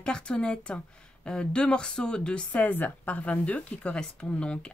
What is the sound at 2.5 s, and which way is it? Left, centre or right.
Speech, left.